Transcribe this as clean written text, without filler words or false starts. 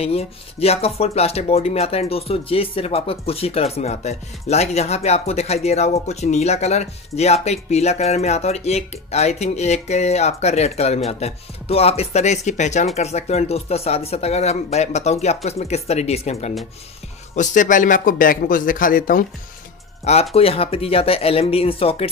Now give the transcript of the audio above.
नहीं है। ये आपका full plastic body में आता है। एंड दोस्तों ये सिर्फ आपका कुछ ही कलर्स में आता है। लाइक यहाँ पे आपको दिखाई दे रहा होगा कुछ नीला कलर, ये आपका एक पीला कलर में आता है और एक I think एक आपका रेड कलर में आता है। तो आप इस तरह इसकी पहचान कर सकते हो। एंड दोस्तों साथ ही साथ अगर हम बताऊँ कि आपको इसमें किस तरह डीस्कैम करना है, उससे पहले मैं आपको बैक में कुछ दिखा देता हूँ। आपको यहाँ पे दी जाता है LMB इन सॉकेट।